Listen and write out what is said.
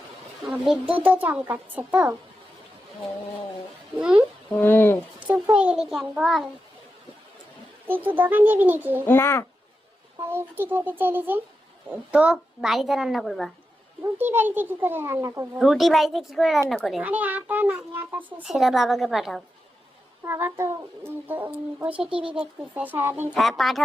আর বিদ্যুৎও চমকাচ্ছে তো। হুম। হুম। চুপ হয়ে গেলি কেন বল? তুই একটু দোকান যাবি নাকি? না। তাহলে রুটি খাইতে চাইলি যে? তো বাড়িতে রান্না করবা। রুটি বাড়িতে কি করে রান্না করবো? রুটি বাড়িতে কি করে রান্না করে? আরে আটা নাই, আটা শেষ হয়ে। সেটা বাবাকে পাঠাও। বাবা তো বসে টিভি দেখতেছে সারাদিন। হ্যাঁ, পাঠাও।